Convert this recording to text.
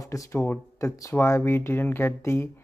Store. That's why we didn't get the